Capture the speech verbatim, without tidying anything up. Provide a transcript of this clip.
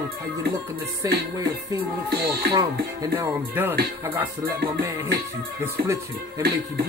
How you looking the same way a fiend look for a crumb. And now I'm done. I got to let my man hit you and split you and make you bleed.